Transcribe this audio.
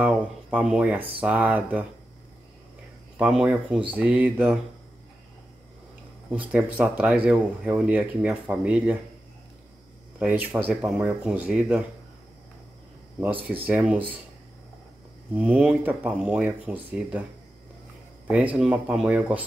Pamonha assada, pamonha cozida. Uns tempos atrás eu reuni aqui minha família pra gente fazer pamonha cozida. Nós fizemos muita pamonha cozida. Pensa numa pamonha gostosa.